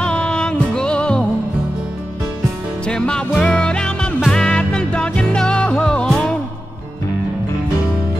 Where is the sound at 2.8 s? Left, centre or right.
Centre.